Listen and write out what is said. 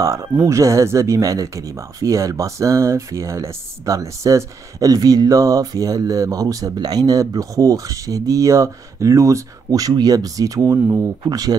مجهزة بمعنى الكلمة، فيها ال bassin، فيها دار العساس، الفيلا، فيها المغروسه بالعنب، الخوخ، الشهديه، اللوز، وشوية بالزيتون وكل شيء.